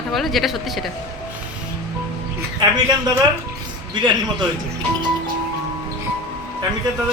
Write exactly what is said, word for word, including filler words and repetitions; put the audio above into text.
বলো, যেটা সত্যি সেটা। আমেরিকান দাদার বিরিয়ানির মতো হয়েছে। আমেরিকান দাদার।